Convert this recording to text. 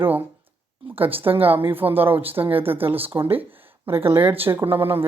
ఖచ్చితంగా మీ ఫోన్ ద్వారా ఉచితంగా అయితే తెలుసుకోండి. మరి ఇక లేట్ చేయకుండా మనం